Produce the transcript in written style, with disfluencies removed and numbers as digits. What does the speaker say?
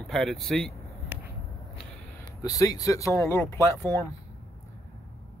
Padded seat. The seat sits on a little platform.